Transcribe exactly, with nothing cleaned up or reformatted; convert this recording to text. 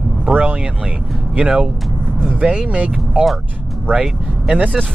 Brilliantly. You know, they make art, right? And this is